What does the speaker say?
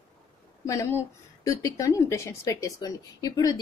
మనము టూత్పిక్తో ఇంప్రెషన్స్ పెట్టేసుకోండి. ఇప్పుడు.